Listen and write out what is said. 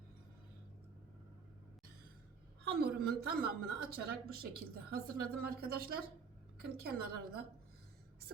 Hamurumun tamamını açarak bu şekilde hazırladım arkadaşlar. Bakın kenarlarda.